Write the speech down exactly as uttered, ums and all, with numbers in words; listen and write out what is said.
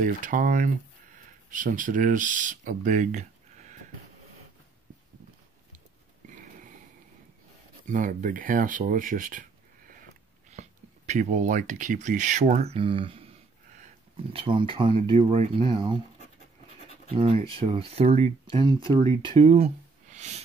Save time, since it is a big, not a big hassle, it's just people like to keep these short, and that's what I'm trying to do right now. All right, so thirty N thirty-two.